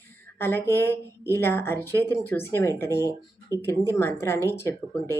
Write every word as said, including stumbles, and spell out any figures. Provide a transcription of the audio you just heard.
అలాగే ఇలా అరచేతిని చూసిన వెంటనే ఈ క్రింది మంత్రాన్ని చెప్పుకుంటే.